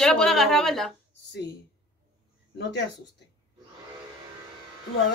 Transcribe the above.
Yo la puedo agarrar, ¿verdad? Sí. No te asustes. Tú.